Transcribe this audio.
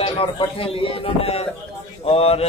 और पट्टे लिए इन्होंने और।